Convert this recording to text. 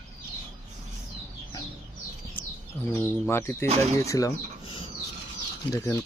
আমি মাটিতেই লাগিয়েছিলাম, দেখেন।